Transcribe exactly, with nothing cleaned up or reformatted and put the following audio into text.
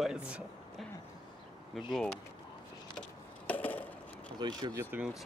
Ну go. А то еще где-то минут.